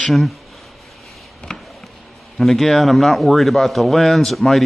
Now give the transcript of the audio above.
And again, I'm not worried about the lens. It might